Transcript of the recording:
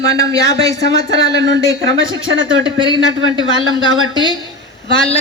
మనం 50 సంవత్సరాల నుండి క్రమశిక్షణతోటి పెరిగినటువంటి వాళ్ళం కాబట్టి వాళ్ళ.